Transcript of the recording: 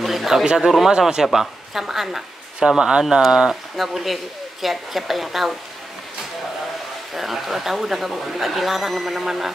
Tapi satu rumah sama siapa? Sama anak. Sama anak. Nggak boleh siapa yang tahu. Kalau tahu udah nggak dilarang kemana-mana.